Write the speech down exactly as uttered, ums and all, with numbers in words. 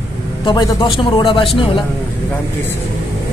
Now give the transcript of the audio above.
तपाईँ त दस नम्बर वडावासी नै होला। रामकेश।